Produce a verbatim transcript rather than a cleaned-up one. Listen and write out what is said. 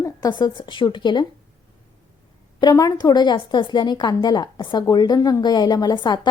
तसंच शूट केलं. प्रमाण थोडं जास्त असल्याने कांद्याला असा गोल्डन रंग यायला मला सात.